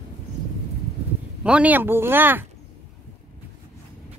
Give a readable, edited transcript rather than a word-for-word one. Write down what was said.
Mo ni ang bunga.